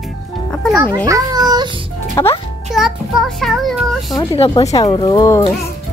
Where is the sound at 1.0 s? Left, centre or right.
Centre.